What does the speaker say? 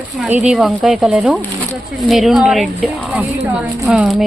ఇది వంకాయ colour, maroon red.